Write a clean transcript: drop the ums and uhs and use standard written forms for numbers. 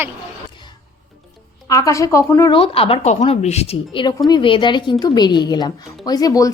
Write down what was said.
আকাশে কখনো রোদ আবার কখনো বৃষ্টি, এরকমই ওয়েদারে কিন্তু বেরিয়ে গেলাম। ওই যে।